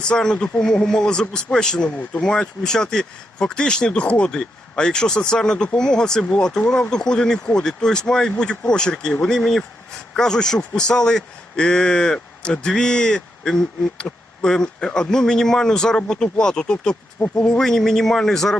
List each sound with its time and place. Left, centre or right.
0.0 s speech: centre
17.6 s a man's voice: centre